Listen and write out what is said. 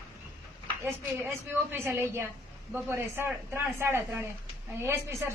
SP ઓફિસે લઈ ગયા બપોરે 3, 3:30 અને એસપી સર.